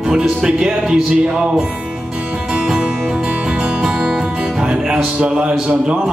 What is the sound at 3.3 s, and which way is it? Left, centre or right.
Music, right.